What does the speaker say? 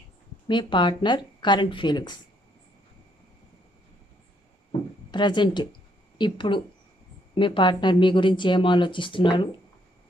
మీ partner current feelings, present ఇప్పుడు మీ partner మీ గురించి ఏం ఆలోచిస్తున్నారు?